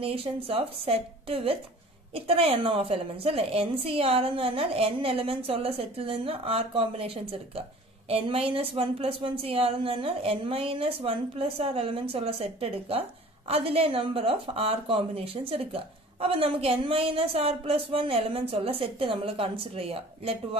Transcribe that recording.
Combinations of set with ഇത്ര എണ്ണം of elements അല്ലേ? NCR എന്ന് പറഞ്ഞാൽ എൻ എലമെന്റ്സ് ഉള്ള സെറ്റിൽ നിന്ന് ആർ കോമ്പിനേഷൻസ് എടുക്കുക. N minus one plus one CR എന്ന് പറഞ്ഞാൽ n minus one plus r elements ഉള്ള സെറ്റ് എടുക്കുക, അതിലെ number of R combinations എടുക്കുക. അപ്പൊ നമുക്ക് n minus r plus one elements ഉള്ള സെറ്റ് നമ്മൾ കൺസിഡർ ചെയ്യുക. ലെറ്റ്.